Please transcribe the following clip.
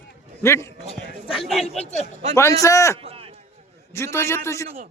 नीट पंच. जितो जितो जितो.